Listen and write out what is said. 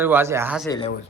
હાસે હાસે લેવું છે.